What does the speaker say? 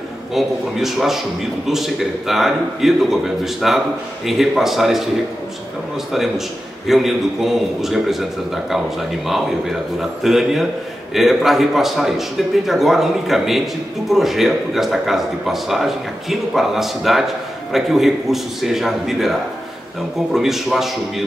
Com o compromisso assumido do secretário e do governo do estado em repassar este recurso. Então nós estaremos reunindo com os representantes da causa animal e a vereadora Tânia para repassar isso. Depende agora unicamente do projeto desta casa de passagem aqui no Paraná cidade para que o recurso seja liberado. Então, um compromisso assumido.